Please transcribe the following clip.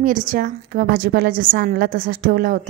मिरच्या किंवा भाजीपाला जसा आणला तसाच ठेवला होता.